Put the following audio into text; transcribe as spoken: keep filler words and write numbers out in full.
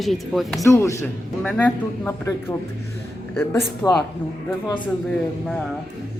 В офісі. Дуже. Мене тут, наприклад, безплатно вивозили на.